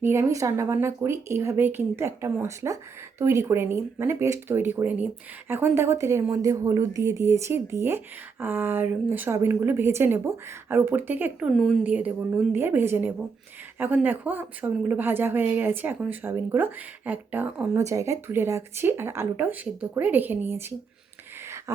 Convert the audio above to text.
নিরামিষ রান্নাবান্না করি, এইভাবেই কিন্তু একটা মশলা তৈরি করে নিই, মানে পেস্ট তৈরি করে নিই। এখন দেখো তেলের মধ্যে হলুদ দিয়ে দিয়েছি, দিয়ে আর সয়াবিনগুলো ভেজে নেব। আর উপর থেকে একটু নুন দিয়ে দেবো, নুন দিয়ে ভেজে নেব। এখন দেখো সয়াবিনগুলো ভাজা হয়ে গেছে। এখন সয়াবিনগুলো একটা অন্য জায়গায় তুলে রাখছি আর আলুটাও সেদ্ধ করে রেখে নিয়েছি।